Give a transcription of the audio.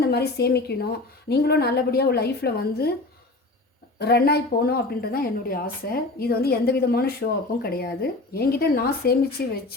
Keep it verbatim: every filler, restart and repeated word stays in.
இந்த மாதிரி சேமிக்கணும், நீங்களும் நல்லபடியாக ஒரு லைஃப்பில் வந்து ரன் ஆகி போகணும் அப்படின்றது தான் என்னுடைய ஆசை. இது வந்து எந்த விதமான ஷோ அப்பும் கிடையாது. என்கிட்ட நான் சேமித்து வச்சு.